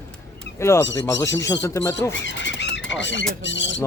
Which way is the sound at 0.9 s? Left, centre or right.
Centre.